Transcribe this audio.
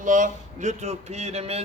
Lütuf Pirimiz.